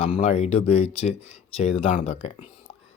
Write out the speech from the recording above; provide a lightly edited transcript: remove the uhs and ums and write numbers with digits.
നമ്മൾ ഐഡിയ ഉപയോഗിച്ച് ചെയ്തതാണിതൊക്കെ.